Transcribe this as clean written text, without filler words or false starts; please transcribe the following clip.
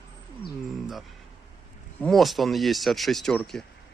Да. Мост он есть от шестерки.